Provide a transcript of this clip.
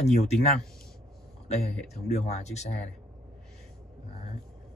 Nhiều tính năng. Đây là hệ thống điều hòa chiếc xe này. Đấy.